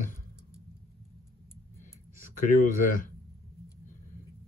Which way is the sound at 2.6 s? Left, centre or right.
Left.